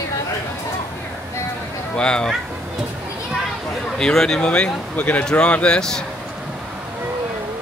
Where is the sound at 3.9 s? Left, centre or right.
Centre.